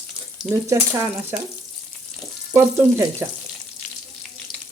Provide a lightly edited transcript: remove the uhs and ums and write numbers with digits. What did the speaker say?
मिरच्या छान अशा परतून घ्यायच्या.